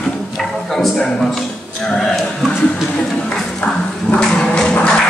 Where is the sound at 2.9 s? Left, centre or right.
Centre.